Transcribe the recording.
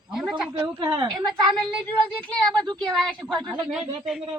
અમુક અમુક એવું કહે. એમાં ચામેલ નહીં પીવડાવતી એટલે આ બધું કહેવાય છે ગોજો. અરે મેં બે ત્રણ.